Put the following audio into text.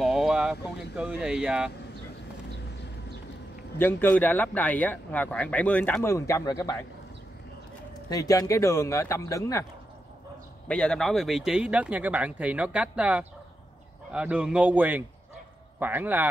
Bộ khu dân cư thì dân cư đã lấp đầy á, là khoảng 70 đến 80% rồi các bạn. Thì trên cái đường ở Tâm đứng nè, bây giờ Tâm nói về vị trí đất nha các bạn, thì nó cách đường Ngô Quyền khoảng là